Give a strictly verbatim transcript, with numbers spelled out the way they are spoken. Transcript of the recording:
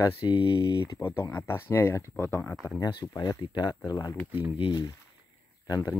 Kasih dipotong atasnya ya, dipotong atasnya supaya tidak terlalu tinggi. Dan ternyata